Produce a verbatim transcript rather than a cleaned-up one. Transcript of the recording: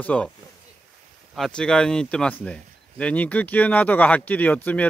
そう。あっち側に行ってますね。で、肉球の跡がはっきりよっつ見える。